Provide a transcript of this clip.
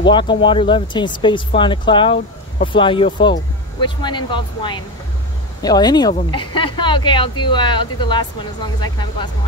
Walk on water, levitate in space, fly in a cloud, or fly a UFO? Which one involves wine? Oh, any of them. Okay, I'll do the last one as long as I can have a glass of wine.